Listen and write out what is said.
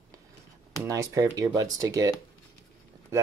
Nice pair of earbuds to get.